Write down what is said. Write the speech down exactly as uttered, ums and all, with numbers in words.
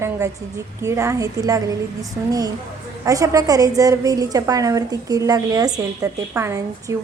रंगाची जी कीड आहे ती लागलेली दिसून येईल. अशा प्रकारे जर वेलीच्या पानावरती कीड लागली असेल तर ते पानांची.